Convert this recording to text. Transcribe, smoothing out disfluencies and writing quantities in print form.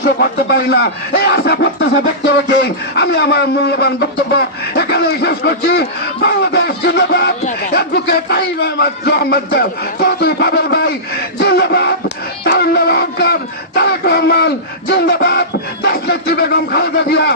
করতে পারি না। এই আশা প্রত্যাশা ব্যক্ত রেখে আমি আমার মূল্যবান বক্তব্য এখানে শেষ করছি। বাংলাদেশ জিন্দাবাদ। অ্যাডভোকেট তাহির রহমান চৌধুরী পাবেল ভাই জিন্দাবাদ। তারুণ্যের অহংকার তারেক রহমান জিন্দাবাদ। দেশনেত্রী বেগম খালেদা জিয়া।